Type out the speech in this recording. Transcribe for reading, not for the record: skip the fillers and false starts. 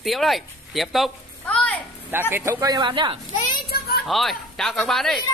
Tiếp đây, tiếp tục. Đã kết thúc rồi các bạn nhá. Rồi, chào các bạn đi.